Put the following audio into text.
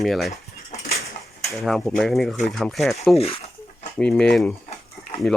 มีอะไร ในทางผมในครั้งนี้ก็คือทำแค่ตู้ มีเมน มี